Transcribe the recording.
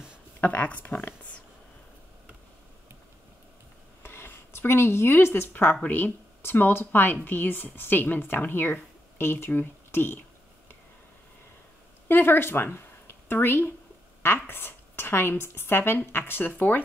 of exponents. So we're going to use this property to multiply these statements down here, A through D. In the first one, 3x times 7x to the fourth.